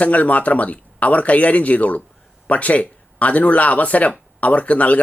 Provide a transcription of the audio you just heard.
മാത്രം മതി, അവർ കൈകാര്യം ചെയ്തോളും. പക്ഷേ അതിനുള്ള അവസരം അവർക്ക് നൽകണം.